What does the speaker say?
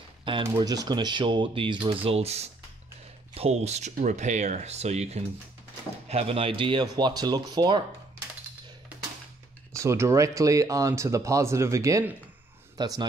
And we're just going to show these results post repair so you can have an idea of what to look for. So directly onto the positive again. That's nice.